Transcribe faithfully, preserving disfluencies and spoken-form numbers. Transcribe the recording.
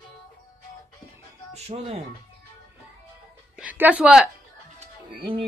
Show them. Guess what? You